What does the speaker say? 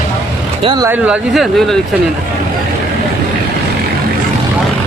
ત્યાં લાઈન લાગી છે, જોઈ લો રિક્ષાની અંદર.